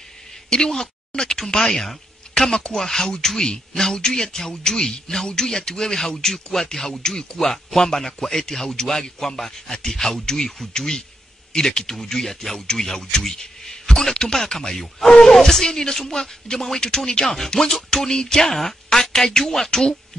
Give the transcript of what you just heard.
Iliwa hakuna kitu mbaya kama kuwa haujui na haujui ati haujui na haujui ati wewe haujui kuwa ati haujui kuwa kwamba na kuwa eti haujuagi kwamba ati haujui hujui ile kitu hujui ati haujui haujui. Hakuna kitu mbaya kama hiyo. Sasa hiyo ndio inasumbua jamaa wetu Tony Jaa. Mwanzo Tony Jaa akajua tu.